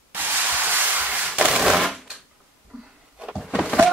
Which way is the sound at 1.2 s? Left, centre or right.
Right.